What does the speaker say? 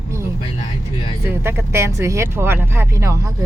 มี ไปหลายเทื่ออยู่ ซื้อตั๊กแตน ซื้อเห็ดเผาะ แล้วพาพี่น้องเฮาขึ้